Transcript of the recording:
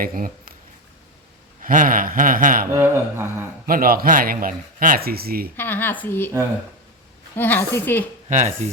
555 เออเออ55 มันออกห้ายังบัด544 554 เออ 544 5 4